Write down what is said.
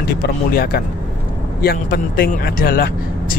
Dipermuliakan. Yang penting adalah.